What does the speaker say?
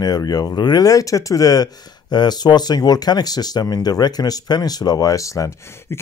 Area related to the Svartsengi volcanic system in the Reykjanes Peninsula of Iceland. You